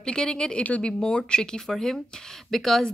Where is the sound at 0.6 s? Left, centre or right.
Left.